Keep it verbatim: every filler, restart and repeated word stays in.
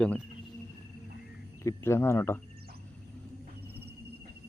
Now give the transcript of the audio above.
കിട്ടില്ല സാധനം കേട്ടോ.